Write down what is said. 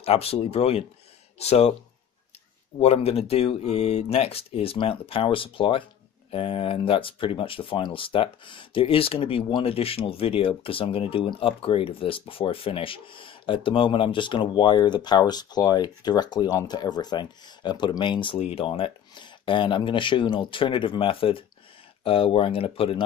Absolutely brilliant. So what I'm going to do next is mount the power supply, and that's pretty much the final step. There is going to be one additional video because I'm going to do an upgrade of this before I finish. At the moment, I'm just going to wire the power supply directly onto everything and put a mains lead on it. And I'm going to show you an alternative method where I'm going to put